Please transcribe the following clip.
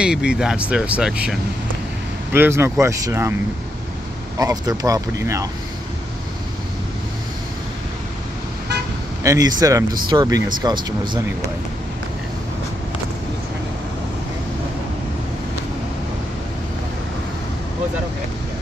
Maybe that's their section, but there's no question I'm off their property now. And he said I'm disturbing his customers anyway. Oh, is that okay?